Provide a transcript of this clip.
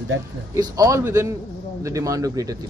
It's all within the demand of Greater Tipraland.